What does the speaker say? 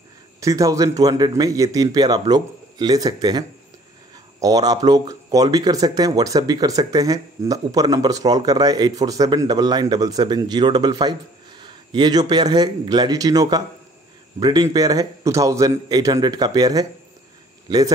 3200 में ये 3 पेयर आप लोग ले सकते हैं। और आप लोग कॉल भी कर सकते हैं, व्हाट्सएप भी कर सकते हैं। ऊपर नंबर स्क्रॉल कर रहा है 8479977055। ये जो पेयर है ग्लैडिटिनो का ब्रीडिंग पेयर है, 2800 का पेयर है, ले सकते।